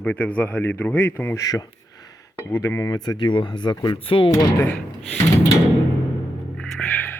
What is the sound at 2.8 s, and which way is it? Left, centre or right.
Speech, left.